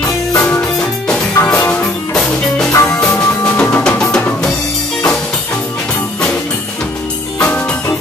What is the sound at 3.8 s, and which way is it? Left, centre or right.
Drum, centre.